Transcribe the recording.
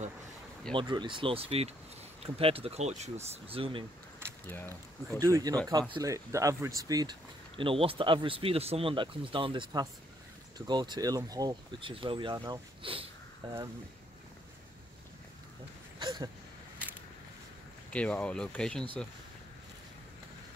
Moderately slow speed compared to the coach who was zooming. Yeah. We could do, you know, calculate the average speed. You know, what's the average speed of someone that comes down this path to go to Ilam Hall, which is where we are now. Gave out our location, so.